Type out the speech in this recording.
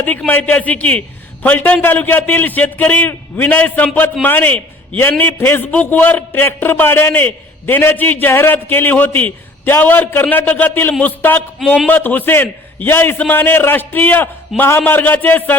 अधिक माहिती अशी की फलटण तालुक्यातील शेतकरी विनय संपत माने यांनी फेसबुकवर ट्रॅक्टर भाड्याने देण्याची जाहिरात केली होती. त्यावर कर्नाटकातील मुस्ताक मोहम्मद हुसेन या इसमाने राष्ट्रीय महामार्गाचे.